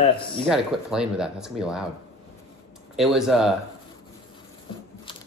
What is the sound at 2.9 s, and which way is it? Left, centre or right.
Speech, centre.